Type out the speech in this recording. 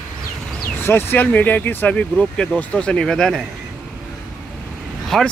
Social media की सभी group के दोस्तों से निवेदन है, हर।